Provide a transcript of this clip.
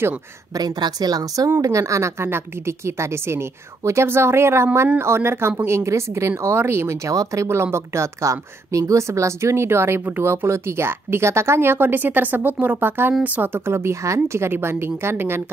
Berinteraksi langsung dengan anak-anak didik kita di sini. Ucap Zohri Rahman, owner Kampung Inggris Green Ori, menjawab tribunlombok.com, Minggu 11 Juni 2023. Dikatakannya kondisi tersebut merupakan suatu kelebihan jika dibandingkan dengan